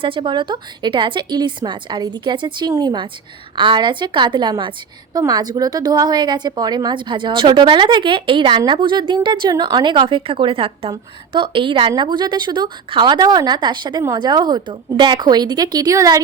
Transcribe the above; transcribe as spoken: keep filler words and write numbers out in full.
আছে বলো তো? এটা আছে ইলিশ মাছ, আর এদিকে আছে চিংড়ি মাছ, আর আছে কাতলা মাছ। তো মাছগুলো তো ধোয়া হয়ে গেছে, পরে মাছ ভাজা হবে। ছোটবেলা থেকে এই রান্না পুজোর দিনটার জন্য অনেক অপেক্ষা করে থাকতাম। তো এই রান্না পুজোতে শুধু খাওয়া দাওয়া না, তার সাথে মজাও হতো। দেখো, এইদিকে কিটিও দাঁড়িয়ে।